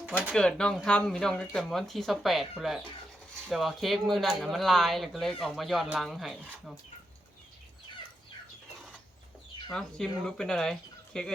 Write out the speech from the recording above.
วันเกิดน้องทำพี่น้องตั้งแต่วันที่ 28 พู้นแหละ แต่ว่าเค้กมื้อนั้นน่ะมันหลาย แล้วก็เลยออกมาย้อนหลังให้เนาะ เอาชิมดูเป็นอะไร เค้ก